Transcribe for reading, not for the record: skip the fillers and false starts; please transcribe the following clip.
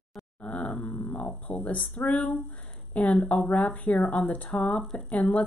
I'll pull this through and I'll wrap here on the top, and